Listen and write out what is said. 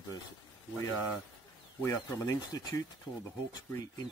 University. We are from an institute called the Hawkesbury.